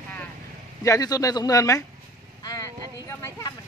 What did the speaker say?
ใหญ่ที่สุดในสูงเนินไหม อันนี้ก็ไม่ทราบเหมือน